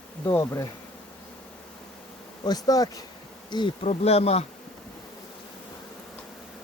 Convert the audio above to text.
Добре. Ось так і проблема.